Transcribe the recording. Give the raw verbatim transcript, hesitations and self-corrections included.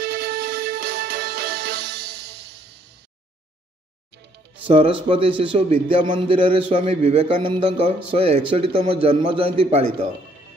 ସରସ୍ୱତୀ ଶିଶୁ ବିଦ୍ୟା ମନ୍ଦିରରେ ସ୍ୱାମୀ ବିବେକାନନ୍ଦଙ୍କ ଶହେ ଏକଷଠିତମ ଜନ୍ମ ଜୟନ୍ତୀ ପାଳିତ।